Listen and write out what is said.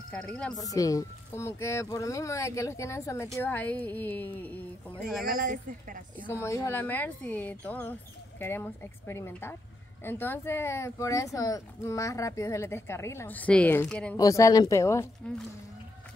Descarrilan porque como que por lo mismo de que los tienen sometidos ahí y como dijo la Mercy, y como dijo la Mercy, todos queremos experimentar. Entonces, por eso más rápido se les descarrilan. Sí, o salen peor.